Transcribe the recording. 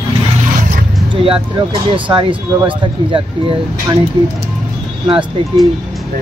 जो यात्रियों के लिए सारी व्यवस्था की जाती है, खाने की, नाश्ते की।